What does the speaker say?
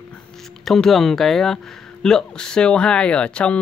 Thông thường cái lượng CO2 ở trong.